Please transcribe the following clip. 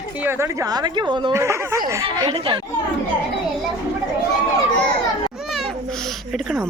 അയ്യോ, അതോട് ജാഥയ്ക്ക് പോന്നു. എടുക്കണോ?